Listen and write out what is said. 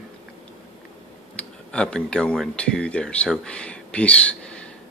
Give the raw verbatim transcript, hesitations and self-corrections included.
Up and going too there. So peace.